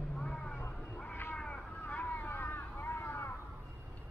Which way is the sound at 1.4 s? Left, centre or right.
Left.